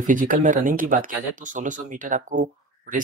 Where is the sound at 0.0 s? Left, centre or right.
Right.